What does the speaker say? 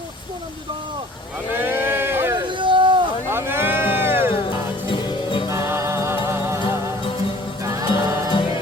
축원합니다. 아멘. 할렐루야. 아멘.